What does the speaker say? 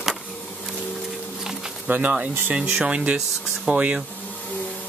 But not interested in showing discs for you.